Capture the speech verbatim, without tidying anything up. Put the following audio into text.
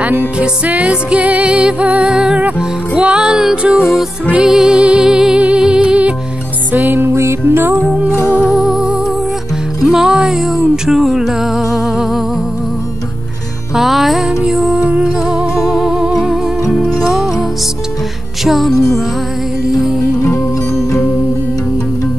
And kisses gave her one, two, three, saying, weep no more, my own true love. I am your long lost John Riley.